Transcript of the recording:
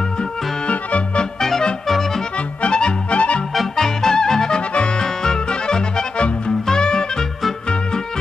(no speech)